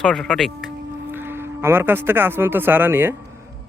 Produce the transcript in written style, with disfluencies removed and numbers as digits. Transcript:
সঠিক। আমার কাছ থেকে আজ পর্যন্ত চারা নিয়ে।